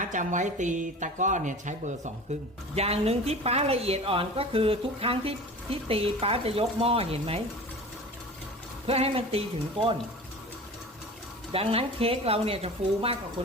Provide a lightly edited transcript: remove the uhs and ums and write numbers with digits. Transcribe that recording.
จำไว้ตีตะกร้อเนี่ยใช้เบอร์2ครึ่งอย่างหนึ่งที่ป้าละเอียดอ่อนก็คือทุกครั้งที่ตีป้าจะยกหม้อเห็นไหม เพื่อให้มันตีถึงก้น ดังนั้นเค้กเราเนี่ยจะฟูมากกว่าคน